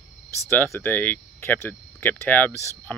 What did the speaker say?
stuff that they kept tabs on.